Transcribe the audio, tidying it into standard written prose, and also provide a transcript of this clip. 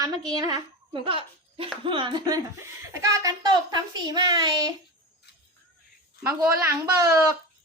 เมื่อกี้นะคะ หนูก็ แล้วก็กันตกทำสีใหม่ บางโคนหลังเบิก